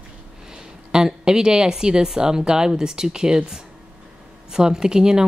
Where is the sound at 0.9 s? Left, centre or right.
Centre.